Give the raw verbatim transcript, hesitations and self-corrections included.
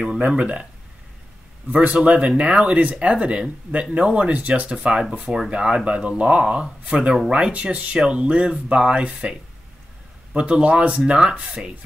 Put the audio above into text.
Remember that. Verse eleven, now it is evident that no one is justified before God by the law, for the righteous shall live by faith. But the law is not faith.